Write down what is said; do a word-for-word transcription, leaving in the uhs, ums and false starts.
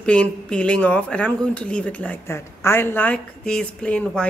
Paint peeling off, and I'm going to leave it like that. I like these plain white.